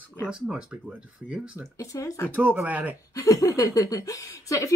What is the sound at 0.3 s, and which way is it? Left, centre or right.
Speech, centre.